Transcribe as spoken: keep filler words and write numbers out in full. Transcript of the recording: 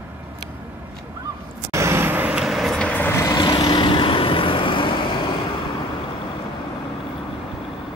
(no speech)